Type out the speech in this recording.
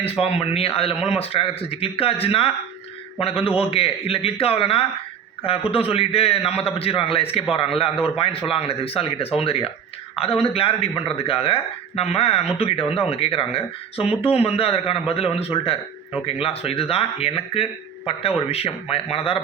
Form பண்ணி அதில் மூலமாக ஸ்ட்ராட்டஜி கிளிக் ஆச்சுன்னா உனக்கு வந்து ஓகே, இல்லை கிளிக் ஆகலைன்னா குத்தம் சொல்லிட்டு நம்ம தப்பிச்சிடுறாங்களே, எஸ்கேப் ஆகிறாங்களே, அந்த ஒரு பாயிண்ட் சொல்லாங்க நேற்று விஷால் கிட்ட சௌந்தர்யா. அதை வந்து கிளாரிட்டி பண்ணுறதுக்காக நம்ம முத்துக்கிட்ட வந்து அவங்க கேட்குறாங்க. ஸோ முத்துவும் வந்து அதற்கான பதிலை வந்து சொல்லிட்டார். ஓகேங்களா? ஸோ இதுதான் எனக்கு பட்ட ஒரு விஷயம், மனதார.